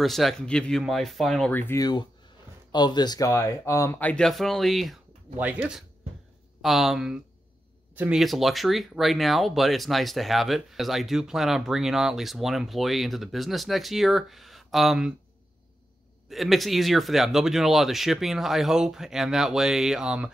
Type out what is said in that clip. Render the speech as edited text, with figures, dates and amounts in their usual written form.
For a second, give you my final review of this guy. I definitely like it. To me, it's a luxury right now, but it's nice to have it, as I do plan on bringing on at least one employee into the business next year. It makes it easier for them. They'll be doing a lot of the shipping, I hope, and that way,